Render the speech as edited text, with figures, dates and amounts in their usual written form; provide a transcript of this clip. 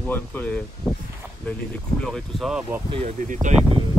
On voit un peu les couleurs et tout ça. Bon, après, il y a des détails que.